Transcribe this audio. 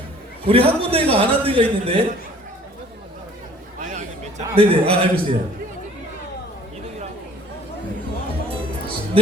우리 한 군데가 안 한 데가 있는데. 네네, 아, 알고 있어요.